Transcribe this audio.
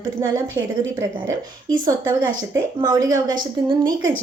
44-ാം ഭേദഗതി പ്രകാരം ഈ സ്വത്തവകാശത്തെ മൗലികാവകാശത്തിൽ നിന്നും നീക്കം.